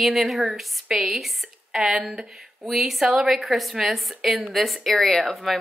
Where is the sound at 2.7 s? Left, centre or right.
Centre.